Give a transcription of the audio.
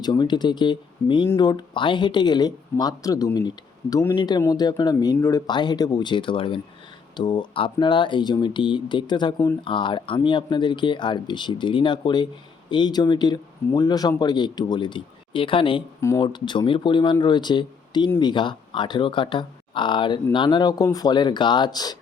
জমিটি থেকে main road পায়ে হেঁটে গেলে মাত্র 2 মিনিট, 2 মিনিটের মধ্যে আপনারা মেইন রোডে পায়ে হেঁটে পৌঁছে যেতে পারবেন। তো আপনারা এই জমিটি দেখতে থাকুন, আর আমি আপনাদেরকে আর বেশি দেরি না করে এই জমিটির মূল্য সম্পর্কে একটু বলে দিই। এখানে মোট জমির পরিমাণ রয়েছে 3 বিঘা 18 কাঠা, আর নানা রকম ফলের গাছ।